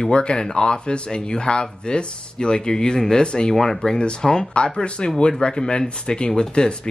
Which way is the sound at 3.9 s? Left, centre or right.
Left.